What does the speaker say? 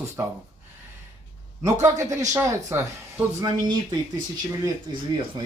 Суставов. Но как это решается? Тот знаменитый, тысячами лет известный.